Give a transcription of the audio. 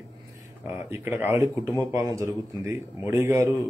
ఇక్కడ ఆల్రెడీ కుటుంబ పాలన జరుగుతుంది. మోడీ గారు.